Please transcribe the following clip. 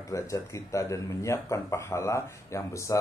Derajat kita dan menyiapkan pahala yang besar.